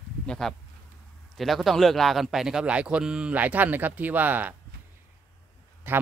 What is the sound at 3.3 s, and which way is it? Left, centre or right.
Speech, right.